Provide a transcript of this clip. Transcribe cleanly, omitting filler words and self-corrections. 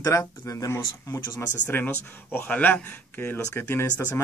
Tendremos muchos más estrenos. Ojalá que los que tienen esta semana.